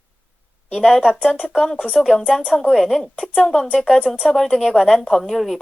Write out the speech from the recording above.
이날 박 전 특검 구속영장 청구에는 특정범죄가중처벌 등에 관한 법률 위반,